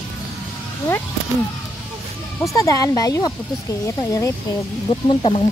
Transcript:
What? Pusta daan ba? Ayo ha putos kay ito i-rape kay gutmon ta.